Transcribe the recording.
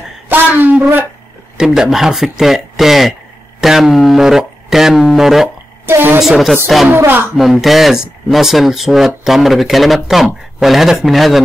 تمر. تبدأ بحرف التاء، تاء، تمر، تمر. في سورة التمر. ممتاز. نصل سورة التمر بكلمة تمر. والهدف من هذا.